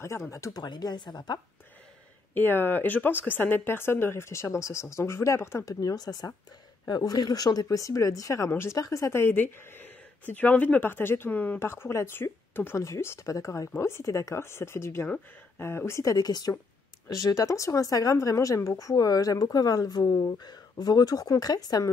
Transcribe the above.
Regarde, on a tout pour aller bien et ça va pas. Et je pense que ça n'aide personne de réfléchir dans ce sens. Donc je voulais apporter un peu de nuance à ça, ouvrir le champ des possibles différemment. J'espère que ça t'a aidé. Si tu as envie de me partager ton parcours là-dessus, ton point de vue, si t'es pas d'accord avec moi, ou si t'es d'accord, si ça te fait du bien, ou si t'as des questions. Je t'attends sur Instagram, vraiment, j'aime beaucoup avoir vos retours concrets.